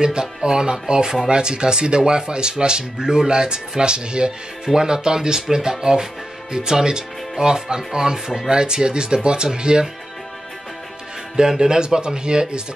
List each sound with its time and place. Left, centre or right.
0.0 s speech: right
8.5 s speech: right
11.3 s speech: right